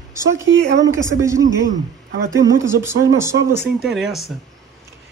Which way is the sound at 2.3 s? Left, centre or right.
Centre.